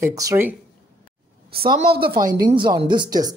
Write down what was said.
X-ray. Some of the findings on this chest